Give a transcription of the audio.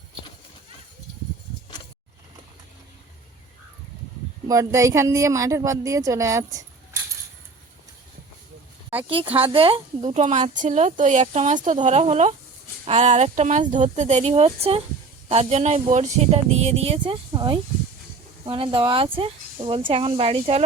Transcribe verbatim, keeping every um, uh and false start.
বড়দা এখান দিয়ে মাঠের পথ দিয়ে চলে যাচ্ছে। একই খাদে দুটো মাছ ছিল, তো ওই একটা মাছ তো ধরা হলো, আর আরেকটা মাছ ধরতে দেরি হচ্ছে, তার জন্য ওই বড়শিটা দিয়ে দিয়েছে, ওই ওখানে দেওয়া আছে। তো বলছে এখন বাড়ি চলো।